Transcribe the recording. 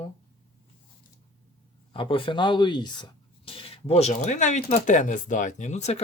А по фіналу Іса. Боже, вони навіть на те не здатні. Ну це.